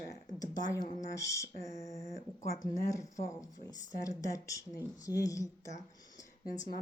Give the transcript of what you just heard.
Dbają o nasz układ nerwowy, serdeczny, jelita. Więc